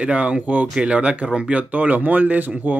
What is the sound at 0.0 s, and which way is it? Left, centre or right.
Speech, right.